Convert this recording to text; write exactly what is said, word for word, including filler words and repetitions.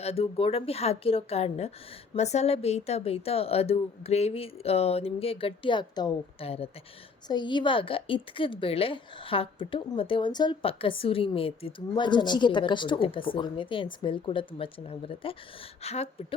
ಅದು ಗೋಡಂಬಿ ಹಾಕಿರೋ ಕಾರಣ ಮಸಾಲೆ ಬೇಯ್ತಾ ಬೇಯ್ತಾ ಅದು ಗ್ರೇವಿ ನಿಮಗೆ ಗಟ್ಟಿ ಆಗ್ತಾ ಹೋಗ್ತಾ ಇರುತ್ತೆ. ಸೊ ಇವಾಗ ಇತ್ಕದ ಬೇಳೆ ಹಾಕಿಬಿಟ್ಟು ಮತ್ತು ಒಂದು ಸ್ವಲ್ಪ ಕಸೂರಿ ಮೇಥಿ, ತುಂಬ ರುಚಿಗೆ ತಕ್ಕಷ್ಟು ಉಪ್ಪು. ಕಸೂರಿ ಮೇಥಿ ಆ್ಯಂಡ್ ಸ್ಮೆಲ್ ಕೂಡ ತುಂಬ ಚೆನ್ನಾಗಿ ಬರುತ್ತೆ, ಹಾಕಿಬಿಟ್ಟು.